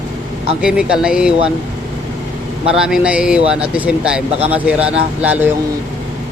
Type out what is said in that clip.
Ang chemical na iiwan, maraming naiiwan at the same time, baka masira na lalo yung.